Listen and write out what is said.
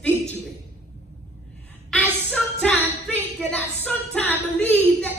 Victory. I sometimes think and I sometimes believe that